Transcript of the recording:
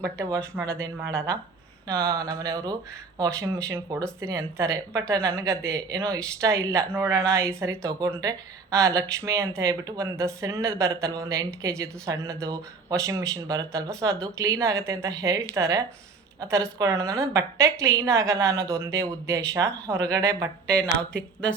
ಬಟ್ಟೆ ವಾಶ್ ಮಾಡೋದೇನು ಮಾಡಲ್ಲ. ನಮ್ಮನೆಯವರು washing machine ಕೊಡಿಸ್ತೀನಿ ಅಂತಾರೆ, ಬಟ್ ನನಗದೇ ಏನೋ ಇಷ್ಟ ಇಲ್ಲ. ನೋಡೋಣ, ಈ ಸರಿ ತೊಗೊಂಡ್ರೆ ಲಕ್ಷ್ಮಿ ಅಂತ ಹೇಳ್ಬಿಟ್ಟು ಒಂದು ಸಣ್ಣದು ಬರುತ್ತಲ್ವ, ಒಂದು 8 ಕೆಜಿದು ಸಣ್ಣದು ವಾಷಿಂಗ್ ಮಿಷಿನ್ ಬರುತ್ತಲ್ವ, ಸೊ ಅದು ಕ್ಲೀನ್ ಆಗುತ್ತೆ ಅಂತ ಹೇಳ್ತಾರೆ. ತರಿಸ್ಕೊಳ್ಳೋಣ. ಬಟ್ಟೆ ಕ್ಲೀನ್ ಆಗಲ್ಲ ಅನ್ನೋದು ಒಂದೇ ಉದ್ದೇಶ. ಹೊರಗಡೆ ಬಟ್ಟೆ ನಾವು ತಿಕ್ಕಿದಷ್ಟು.